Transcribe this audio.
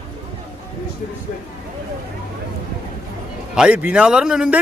Hayır, binaların önünde.